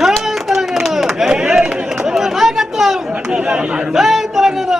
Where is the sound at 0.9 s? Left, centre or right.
Centre.